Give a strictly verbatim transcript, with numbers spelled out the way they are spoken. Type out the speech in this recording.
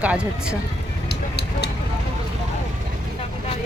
কাজ হচ্ছে।